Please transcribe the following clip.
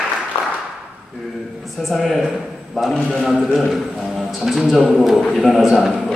세상의 많은 변화들은 점진적으로 일어나지 않는 것.